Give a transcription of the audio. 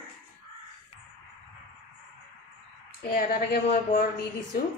এই এটা এটাকৈ মই বৰ দি দিছোঁ।